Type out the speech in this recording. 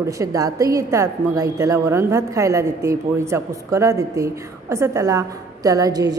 थोडेसे दातही येतात. मग आई त्याला वरण भात खायला देते, पोळीचा कुस्करा देते. असं त्याला जे.